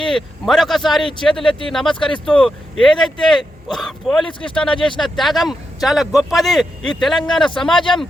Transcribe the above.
మరొకసారి చేతులెత్తి నమస్కరిస్తూ, ఏదైతే పోలీస్ కృష్ణన్న చేసిన త్యాగం చాలా గొప్పది. ఈ తెలంగాణ సమాజం.